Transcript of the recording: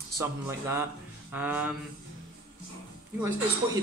Something like that. You know, it's what you